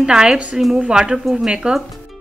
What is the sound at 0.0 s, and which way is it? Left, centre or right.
A woman's voice, centre.